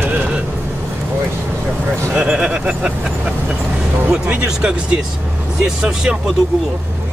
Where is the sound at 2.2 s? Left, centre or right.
Centre.